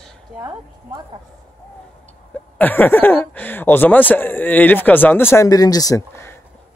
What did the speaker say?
Kağıt, makas. O zaman Elif kazandı, sen birincisin.